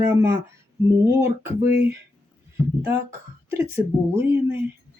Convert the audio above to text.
Грама моркви, так, три цибулини.